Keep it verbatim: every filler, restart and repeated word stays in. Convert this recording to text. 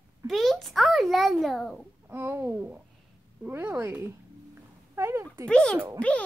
Beans are yellow. Oh, really? I don't think so. Beans, beans.